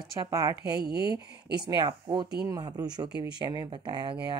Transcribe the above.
अच्छा पाठ है ये। इसमें आपको तीन महापुरुषों के विषय में बताया गया।